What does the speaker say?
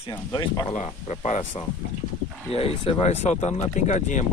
Assim, ó, dois Olha lá, preparação. E aí você vai soltando na pingadinha.